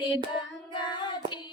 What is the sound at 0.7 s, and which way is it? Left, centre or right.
Child singing, centre.